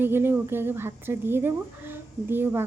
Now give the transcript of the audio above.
গেলে ওকে আগে ভাতটা দিয়ে দেবো, দিয়ে।